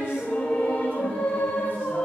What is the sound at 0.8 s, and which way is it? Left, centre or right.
Music, left.